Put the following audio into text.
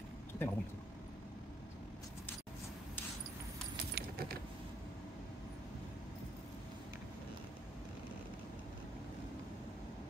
ちょっとテーマが重いです。